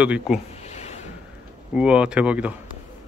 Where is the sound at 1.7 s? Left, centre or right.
Centre.